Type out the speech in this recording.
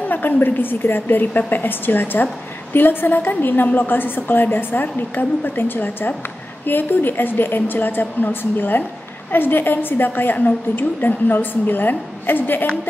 Makan bergizi gratis dari PPS Cilacap dilaksanakan di 6 lokasi sekolah dasar di Kabupaten Cilacap, yaitu di SDN Cilacap 09, SDN Sidakaya 07 dan 09, SDN